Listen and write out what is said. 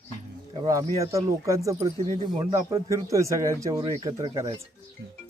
त्यामुळे आम्ही आता लोकांचं प्रतिनिधी म्हणून आपण फिरतोय सगळ्यांच्या बरोबर एकत्र करायचं.